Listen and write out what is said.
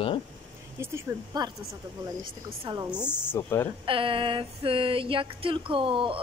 Jesteśmy bardzo zadowoleni z tego salonu. Super. Jak tylko